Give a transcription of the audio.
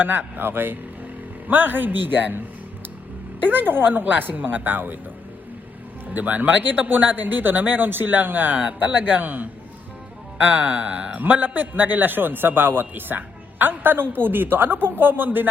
Banat, okay? Mga kaibigan, tingnan nyo kung anong klaseng mga tao ito. 'Di ba? Makikita po natin dito na meron silang talagang malapit na relasyon sa bawat isa. Ang tanong po dito, ano pong common